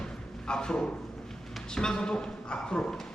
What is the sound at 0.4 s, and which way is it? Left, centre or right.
A man's voice, left.